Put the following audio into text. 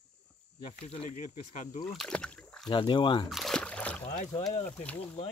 Já fez a alegria do pescador. Já deu uma... Rapaz, olha, ela pegou lá.